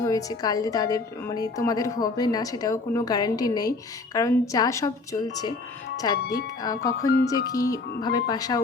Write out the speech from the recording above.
হয়েছে, কাল যে তাদের মানে তোমাদের হবে না সেটাও কোনো গ্যারান্টি নেই, কারণ যা সব চলছে চারদিক, কখন যে কীভাবে পাশা।